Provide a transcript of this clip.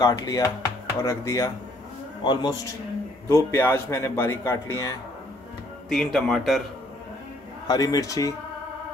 काट लिया और रख दिया। ऑलमोस्ट 2 प्याज मैंने बारीक काट लिए हैं, 3 टमाटर, हरी मिर्ची।